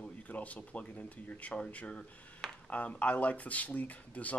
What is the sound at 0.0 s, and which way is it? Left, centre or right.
Speech, left.